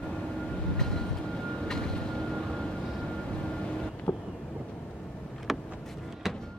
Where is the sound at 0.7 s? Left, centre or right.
Centre.